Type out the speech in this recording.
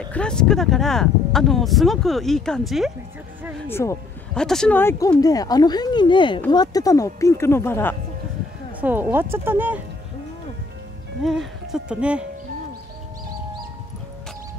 クラシックだからすごくいい感じ。めちゃくちゃいい。そう。私のアイコンね、あの辺にね植わってたの、ピンクのバラ。そう、終わっちゃったね。ね、ちょっとね。